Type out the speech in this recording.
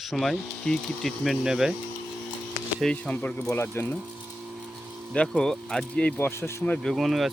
সময় কি কি ট্রিটমেন্ট নেবে সেই সম্পর্কে বলার জন্য। দেখো, আজকে এই বর্ষার সময় বেগুন গাছ।